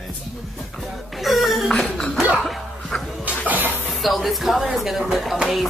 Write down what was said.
So this color is gonna look amazing.